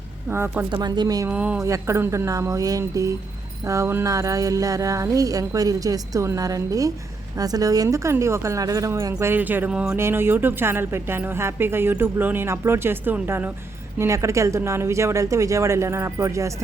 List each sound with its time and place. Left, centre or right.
0.3 s speech: right
0.7 s speech: right
1.3 s speech: centre
1.5 s speech: right
9.2 s speech: right
9.7 s speech: centre
10.0 s speech: right
14.0 s speech: right